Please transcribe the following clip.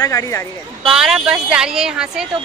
गाड़ी जा रही है, 12 बस जा रही है यहाँ से। तो।